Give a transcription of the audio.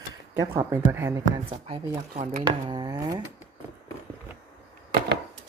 แก้วขอเป็นตัวแทนในการจับไพ่พยากรณ์ด้วยนะ